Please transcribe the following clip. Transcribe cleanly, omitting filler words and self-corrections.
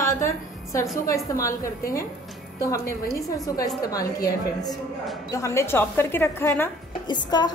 ज़्यादातर सरसों का इस्तेमाल करते हैं, तो हमने वही सरसों का इस्तेमाल किया है फ्रेंड्स। तो हमने चॉप करके रखा है ना, इसका।